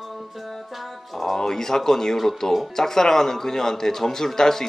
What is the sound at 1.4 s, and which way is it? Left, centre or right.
A man's voice, centre.